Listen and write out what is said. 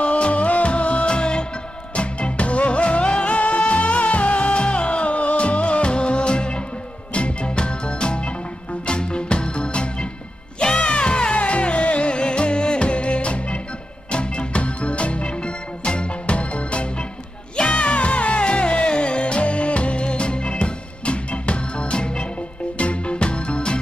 Oh, yeah. Yeah.